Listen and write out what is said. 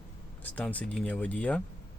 Стан сидіння водія.